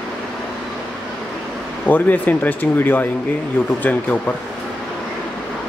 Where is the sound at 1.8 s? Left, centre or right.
Left.